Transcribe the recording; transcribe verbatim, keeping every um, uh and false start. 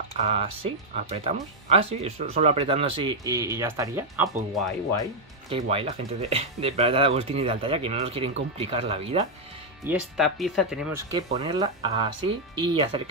Así, apretamos. Ah, sí, eso, solo apretando así y, y ya estaría. Ah, pues guay, guay. Qué guay la gente de, de Planeta de Agostini y de Altaya, que no nos quieren complicar la vida. Y esta pieza tenemos que ponerla así y hacer